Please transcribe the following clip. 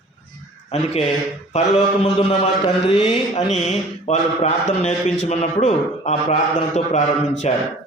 అందుకే పరలోకముందున్న మా తండ్రి అని వాళ్ళు ప్రార్థన నేర్పించమన్నప్పుడు ఆ ప్రార్థనతో ప్రారంభించారు.